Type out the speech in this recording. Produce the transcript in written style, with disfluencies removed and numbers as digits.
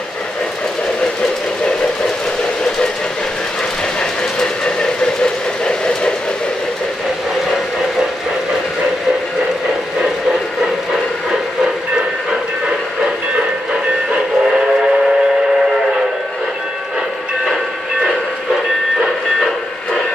(no speech)